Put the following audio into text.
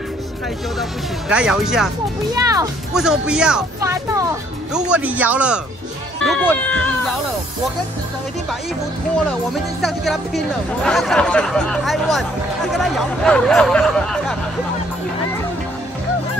害羞到不行，来摇一下。我不要。为什么不要？烦哦。如果你摇了，我跟子成一定把衣服脱了，我们一定上去跟他拼了。我们要上面写台湾，要跟他摇。